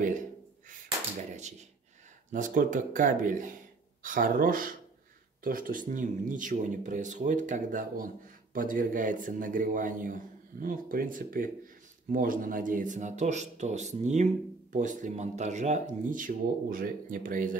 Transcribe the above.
Горячий. Насколько кабель хорош, то что с ним ничего не происходит, когда он подвергается нагреванию. Ну, в принципе, можно надеяться на то, что с ним после монтажа ничего уже не произойдет.